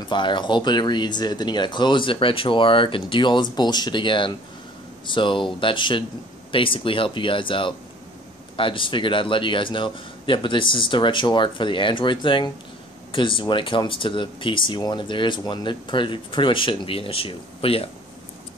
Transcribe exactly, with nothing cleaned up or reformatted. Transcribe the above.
Fire, hope it reads it, then you gotta close it RetroArch and do all this bullshit again. So that should basically help you guys out. I just figured I'd let you guys know. Yeah, but this is the RetroArch for the Android thing, because when it comes to the P C one, if there is one, it pretty, pretty much shouldn't be an issue. But yeah.